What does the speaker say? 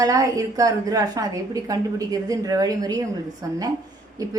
இருக்கா ருத்ராட்சம், அதை எப்படி கண்டுபிடிக்கிறதுன்ற வழிமுறையை உங்களுக்கு சொன்னேன். இப்போ.